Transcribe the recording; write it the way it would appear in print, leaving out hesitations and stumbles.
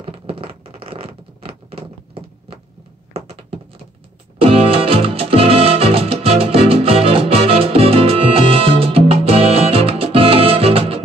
(no speech)